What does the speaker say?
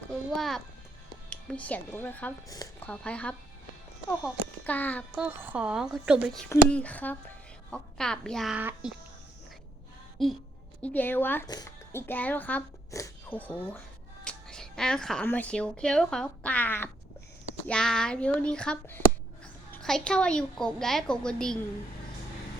คือว่า มีเสียงด้วยนะครับ ขออภัยครับ ก็ขอกราบก็ขอจบในคลิปนี้ครับ ขอกราบยาอีก อีกแล้ววะอีกแล้วครับโอ้โห อาขามาเสียวเคี้ยวขอกราบ ยาเดี๋ยวนี้ครับ ใครชอบว่าอยู่กดไลค์กดกระดิ่ง